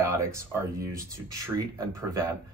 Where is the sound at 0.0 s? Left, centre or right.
Centre.